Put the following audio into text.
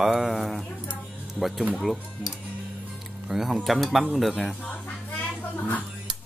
Bỏ chung một lúc. Còn nếu không chấm nước mắm cũng được nè.